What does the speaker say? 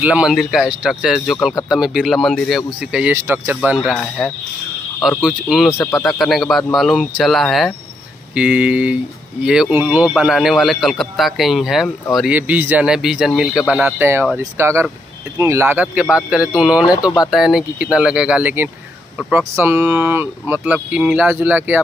बिरला मंदिर का स्ट्रक्चर, जो कलकत्ता में बिरला मंदिर है उसी का ये स्ट्रक्चर बन रहा है। और कुछ उन लोग से पता करने के बाद मालूम चला है कि ये उन लोग बनाने वाले कलकत्ता के ही हैं और ये 20 जन है, 20 जन मिल के बनाते हैं। और इसका अगर इतनी लागत के बात करें तो उन्होंने तो बताया नहीं कि कितना लगेगा, लेकिन अप्रॉक्स मतलब कि मिला जुला के।